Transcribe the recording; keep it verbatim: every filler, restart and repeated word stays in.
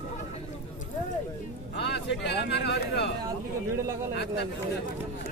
हाँ, आदमी के भीड़ लगल है।